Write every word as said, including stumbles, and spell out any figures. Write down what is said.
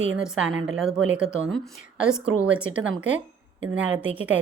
ചെയ്യുന്നൊരു സാധനം ഉണ്ടല്ലോ, അതുപോലെയൊക്കെ തോന്നും. അത് സ്ക്രൂ വെച്ചിട്ട് നമുക്ക് ഇതിനകത്തേക്ക്.